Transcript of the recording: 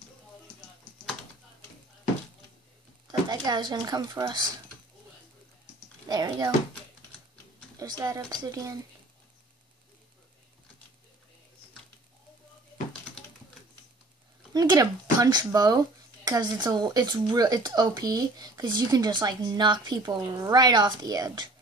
Thought that guy was gonna come for us. There we go. There's that obsidian. I'm gonna get a punch bow because it's OP, because you can just like knock people right off the edge.